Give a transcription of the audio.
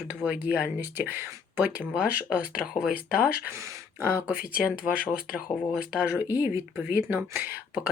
Трудової діяльності, потім ваш страховий стаж, коефіцієнт вашого страхового стажу і, відповідно,